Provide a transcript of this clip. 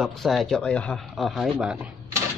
ប់ខ្សែជាប់អីអស់ហើយបាទ។